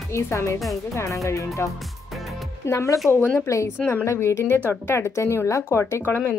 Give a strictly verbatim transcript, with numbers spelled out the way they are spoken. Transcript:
ഈ സമയത്ത് നമുക്ക് കാണാൻ കഴിയും കേട്ടോ. നമ്മൾ പോകുന്ന പ്ലേസ് നമ്മുടെ വീടിന്റെ തൊട്ടടുത്ത് തന്നെയുള്ള കോട്ടൈക്കുളം.